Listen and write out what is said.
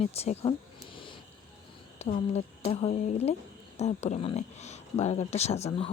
নিচ্ছে এখন। তো অমলেটটা হয়ে গেলে তারপরে মানে বার্গারটা সাজানো হবে।